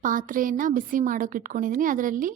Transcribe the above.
ಪಾತ್ರೆಯನ್ನು ಬಿಸಿ ಮಾಡೋಕೆ ಇಟ್ಕೊಂಡಿದ್ದೀನಿ. ಅದರಲ್ಲಿ.